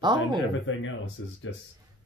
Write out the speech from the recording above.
And everything else is just.